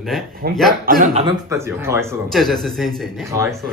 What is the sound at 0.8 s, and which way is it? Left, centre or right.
Speech, right.